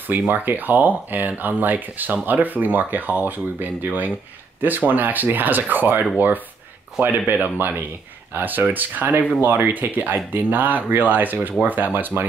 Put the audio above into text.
Flea market haul, and unlike some other flea market hauls we've been doing, this one actually has a card worth quite a bit of money. So it's kind of a lottery ticket. I did not realize it was worth that much money.